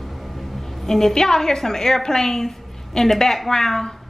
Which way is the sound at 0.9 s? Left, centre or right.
Centre.